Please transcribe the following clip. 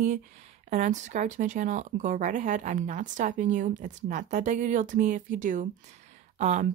And unsubscribe to my channel, go right ahead. I'm not stopping you. It's not that big a deal to me if you do.